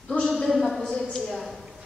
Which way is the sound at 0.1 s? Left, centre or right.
Centre.